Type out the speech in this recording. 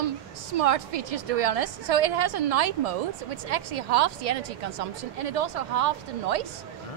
Smart features, to be honest. So it has a night mode, which actually halves the energy consumption, and it also halves the noise.